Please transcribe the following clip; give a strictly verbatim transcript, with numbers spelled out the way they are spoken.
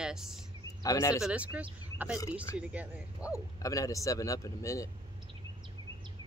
Yes. I haven't had a, of this, Chris. I bet these two together. Whoa. I haven't had a seven Up in a minute.